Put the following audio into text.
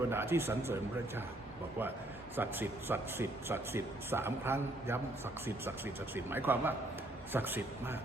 วดาที่สรรเสริญพระเจ้าบอกว่าศักดิ์สิทธิ์ศักดิ์สิทธิ์ศักดิ์สิทธิ์สามครั้งย้ำศักดิ์สิทธิ์ศักดิ์สิทธิ์ศักดิ์สิทธิ์หมายความว่าศักดิ์สิทธิ์มาก